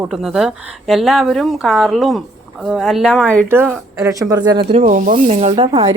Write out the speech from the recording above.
കൂട്ടുന്നത്. എല്ലാവരും കാറിലും എല്ലാമായിട്ട് ഇലക്ഷൻ പ്രചരണത്തിന് പോകുമ്പം നിങ്ങളുടെ ഭാര്യ.